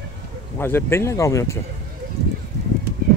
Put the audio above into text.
Mas é bem legal mesmo aqui, ó.